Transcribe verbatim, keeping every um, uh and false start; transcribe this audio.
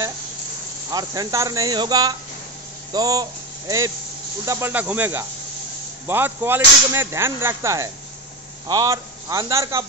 और सेंटर नहीं होगा तो ये उल्टा पलटा घूमेगा। बहुत क्वालिटी को मैं ध्यान रखता है और अंदर का।